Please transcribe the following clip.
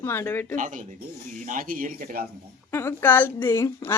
మాట పెట్టు. కాల్తలేదు ఇది. ఈ నాకే ఏలికెట్ట కాల్తుందా? కాలుతుంది.